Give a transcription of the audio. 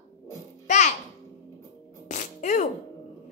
Bad. Ew.